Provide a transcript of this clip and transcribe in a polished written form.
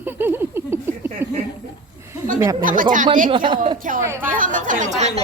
แบบไหน ธรรมชาติเด็กแขวที่เฮามันธรรมชาติ